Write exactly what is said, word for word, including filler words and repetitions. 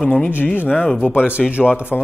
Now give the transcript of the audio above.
Nome diz, né? Eu vou parecer idiota falando.